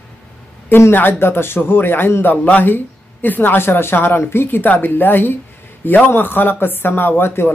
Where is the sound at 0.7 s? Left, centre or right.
Left.